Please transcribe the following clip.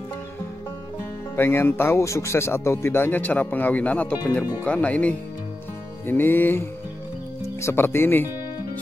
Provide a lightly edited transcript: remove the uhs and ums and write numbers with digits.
Pengen tahu sukses atau tidaknya cara pengawinan atau penyerbukan? Nah, ini seperti ini.